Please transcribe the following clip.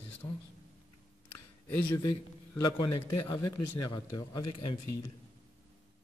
Résistance. Et je vais la connecter avec le générateur, avec un fil.